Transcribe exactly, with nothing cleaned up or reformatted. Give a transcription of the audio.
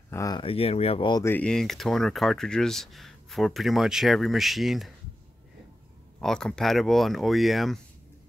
Uh, again, we have all the ink, toner cartridges for pretty much every machine, all compatible on O E M.